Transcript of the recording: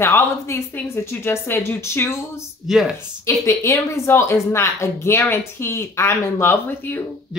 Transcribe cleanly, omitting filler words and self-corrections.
Now, all of these things that you just said you choose. Yes. If the end result is not a guaranteed I'm in love with you.